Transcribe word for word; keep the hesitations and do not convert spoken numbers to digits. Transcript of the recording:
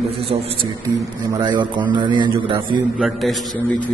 Basis of C T, M R I or coronary angiography, blood tests in which.